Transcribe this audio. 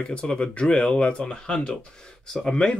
It's sort of a drill that's on a handle. So I made